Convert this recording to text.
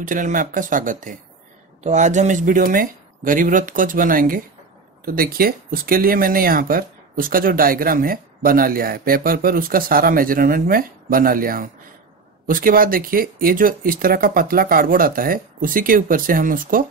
Channel में आपका स्वागत है। तो आज हम इस वीडियो में गरीब रथ कोच बनाएंगे। तो देखिए, उसके लिए मैंने यहाँ पर उसका जो डायग्राम है बना लिया है, पेपर पर उसका सारा मेजरमेंट मैं बना लिया हूँ। उसके बाद देखिए, ये जो इस तरह का पतला कार्डबोर्ड आता है उसी के ऊपर से हम उसको